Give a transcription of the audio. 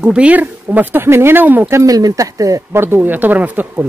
جوبير ومفتوح من هنا ومكمل من تحت برضو، يعتبر مفتوح كله.